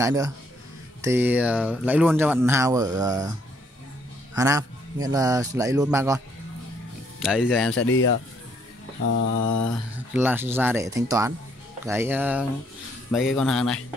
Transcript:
Nữa thì lấy luôn cho bạn Hào ở Hà Nam, nghĩa là lấy luôn ba con. Đấy, giờ em sẽ đi ra để thanh toán cái mấy cái con hàng này.